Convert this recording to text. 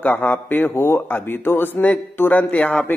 कहाँ पे हो अभी। तो उसने तुरंत यहाँ पे।